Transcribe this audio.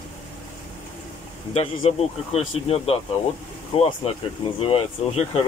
Даже забыл, какая сегодня дата. Вот классно, как называется. Уже хорошо.